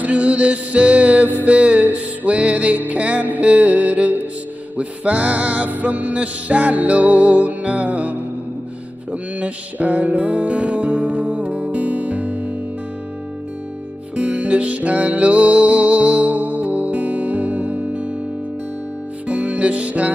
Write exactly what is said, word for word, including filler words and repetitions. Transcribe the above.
Through the surface where they can't hurt us. We're far from the shallow now, from the shallow, from the shallow, from the shallow.